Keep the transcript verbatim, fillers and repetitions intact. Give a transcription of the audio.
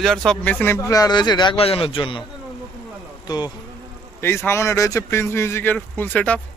যার সব machine amplifier রয়েছে র্যাক বাজানোর জন্য। তো এই সামনে রয়েছে প্রিন্স মিউজিকের full set up.